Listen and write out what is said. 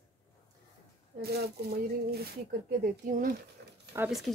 अगर आपको मेजरिंग इसकी करके देती हूँ ना, आप इसकी।